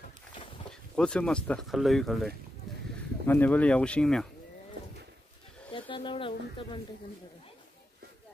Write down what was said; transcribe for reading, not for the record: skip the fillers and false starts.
གོ་ཚོད་མ་སོང་ད་ག་ལ་ཡོད་ག་ལ་ཡོད། ང་ནེ་པ་ལི་ཡག་པོ་ཤེས་མེད།